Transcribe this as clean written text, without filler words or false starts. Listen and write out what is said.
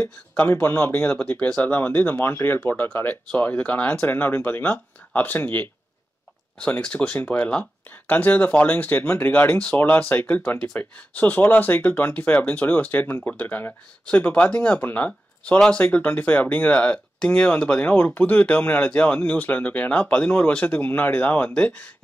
கம்மி பண்ணணும் அப்படிங்கிறத பற்றி பேசுறது தான் வந்து இந்த மான்ட்ரியல் புரோட்டோகாலே. ஸோ இதுக்கான ஆன்சர் என்ன அப்படின்னு பார்த்தீங்கன்னா option A. So next question போயிடலாம். Consider the following statement regarding solar cycle 25. So solar cycle 25 அப்படின்னு சொல்லி ஒரு ஸ்டேட்மெண்ட் கொடுத்துருக்காங்க. ஸோ இப்போ பார்த்தீங்க அப்படின்னா சோலார் சைக்கிள் 25 அப்படிங்கிற திங்கே வந்து பார்த்தீங்கன்னா ஒரு புது டெர்மினாலஜியாக வந்து நியூஸில் இருந்திருக்கும். ஏன்னா 11 வருஷத்துக்கு முன்னாடி தான் வந்து